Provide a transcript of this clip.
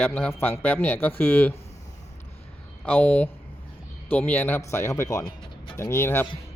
ป๊บนะครับ ฝังแป๊บเนี่ยก็คือ เอา ตัวเมียนะครับ ใส่เข้าไปก่อนอย่างนี้นะครับ